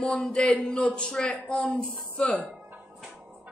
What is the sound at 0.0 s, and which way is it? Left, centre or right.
A man's voice, centre.